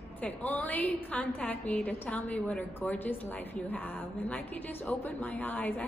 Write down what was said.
Say, only contact me to tell me what a gorgeous life you have. And like, you just opened my eyes. I